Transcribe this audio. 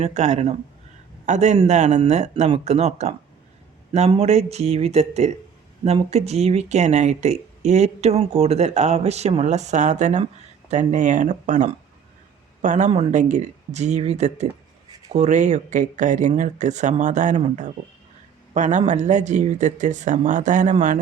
കാരണം. അതെന്താണെന്ന് നമുക്ക് നോക്കാം. നമ്മുടെ ജീവിതത്തിൽ നമുക്ക് ജീവിക്കാനായിട്ട് ഏറ്റവും കൂടുതൽ ആവശ്യമുള്ള സാധനം തന്നെയാണ് പണം. പണമുണ്ടെങ്കിൽ ജീവിതത്തിൽ കുറേയൊക്കെ കാര്യങ്ങൾക്ക് സമാധാനമുണ്ടാകും. പണമല്ല ജീവിതത്തിൽ സമാധാനമാണ്.